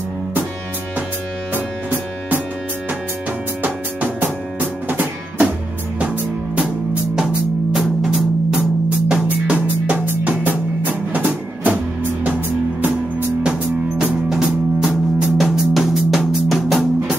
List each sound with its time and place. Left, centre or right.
4.2 s music: right
7.7 s music: centre
8.8 s music: centre
13.4 s music: centre